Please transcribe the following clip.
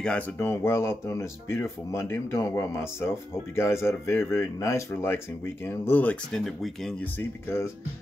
You guys are doing well out there on this beautiful Monday. I'm doing well myself. Hope you guys had a very, very nice, relaxing weekend. A little extended weekend, you see, because